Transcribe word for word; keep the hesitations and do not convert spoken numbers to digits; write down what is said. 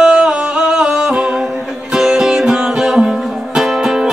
Lady, my love.